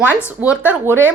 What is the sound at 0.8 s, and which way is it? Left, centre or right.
Speech, right.